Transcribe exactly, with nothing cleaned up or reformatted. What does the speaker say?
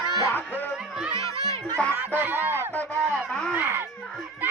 ขวาคืน ปักเต้นอ้อเต้นอ้อมา